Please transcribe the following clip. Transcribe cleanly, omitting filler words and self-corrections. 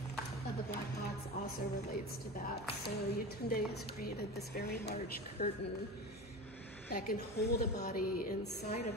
Of the black box also relates to that. So Yetunde has created this very large curtain that can hold a body inside of.